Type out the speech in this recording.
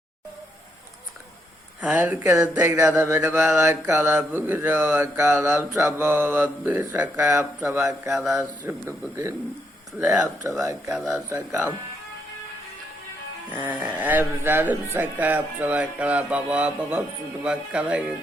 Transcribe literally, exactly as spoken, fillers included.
Herkese tekrardan merhaba arkadaşlar. Bugün arkadaşlar sabah olan bir şaka yapacağım arkadaşlar. Şimdi bugün ne yapacağım arkadaşlar şakam? Ee, efsane bir şaka yapacağım arkadaşlar. Baba, babam şimdi bakkala gitti.